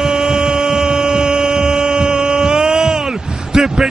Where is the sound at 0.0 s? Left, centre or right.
Centre.